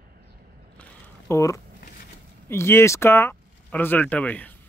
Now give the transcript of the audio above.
और ये इसका रिजल्ट है भाई।